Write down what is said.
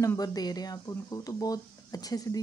Number दे रहे हैं आप उनको, तो बहुत अच्छे से।